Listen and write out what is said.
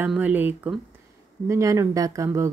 അസ്സലാമു അലൈക്കും. ഇന്ന് ഞാൻ ഉണ്ടാക്കാൻ പോകുന്നത്